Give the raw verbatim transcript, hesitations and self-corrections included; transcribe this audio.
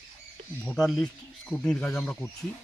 Voter list স্ক্রুটিনির কাজ আমরা করছি।